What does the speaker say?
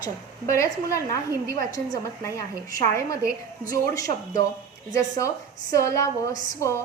बऱ्याच मुलांना हिंदी वाचन जमत नाही आहे. शाळेमध्ये जोड शब्द जसं स ला व स्व.